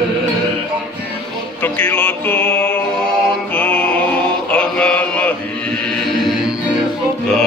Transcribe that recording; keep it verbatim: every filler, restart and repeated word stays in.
Toki loto ko angalahi.